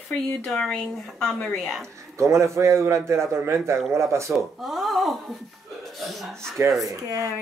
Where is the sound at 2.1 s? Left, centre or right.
Right.